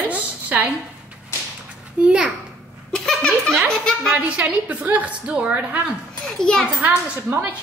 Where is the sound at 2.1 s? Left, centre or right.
Centre.